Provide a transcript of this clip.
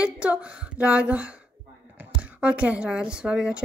Detto, raga. Ok, raga, adesso fammi.